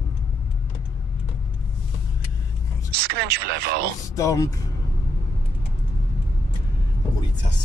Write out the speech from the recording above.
Skręć w lewo. Ustąp. Ulica.